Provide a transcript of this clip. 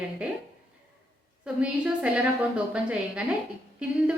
అంటే, so Meesho seller account open చేయంగానే కింద.